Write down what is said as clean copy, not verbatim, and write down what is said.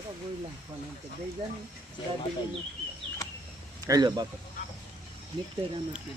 Hello બાપા. નિત્ય રામાપીર.